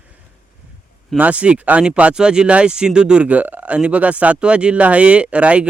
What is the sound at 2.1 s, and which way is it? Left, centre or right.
Speech, right.